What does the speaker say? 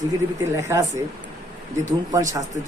সিগারেটের ভিতরে লেখা আছে যে ধূমপান স্বাস্থ্যের।